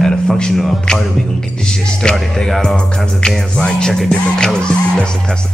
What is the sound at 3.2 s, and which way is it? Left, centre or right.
Music, centre.